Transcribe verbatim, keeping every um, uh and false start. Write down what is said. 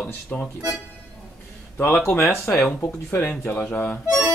Nesse tom aqui. Então ela começa, é um pouco diferente, ela já...